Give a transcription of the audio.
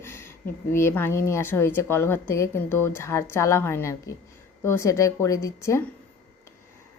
ইয়ে ভাঙিয়ে নিয়ে আসা হয়েছে কলঘর থেকে, কিন্তু ঝাড় চালা হয় না আর কি, তো সেটাই করে দিচ্ছে।